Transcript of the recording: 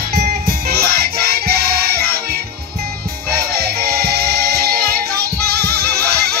Tuachane na wivu wewe.